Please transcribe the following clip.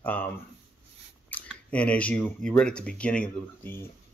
And as you read at the beginning of the